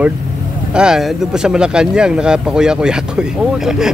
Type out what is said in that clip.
Ah, doon pa sa Malacanang, nakapakuya-kuya-kuy. Oo, totoo.